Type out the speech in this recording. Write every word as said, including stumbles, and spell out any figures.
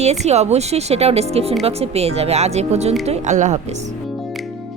দিয়েছি, অবশ্যই সেটাও ডেসক্রিপশন বক্সে পেয়ে যাবে। আজ এ পর্যন্তই, আল্লাহ হাফেজ।